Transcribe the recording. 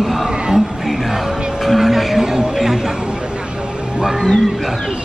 Opina Wagunga.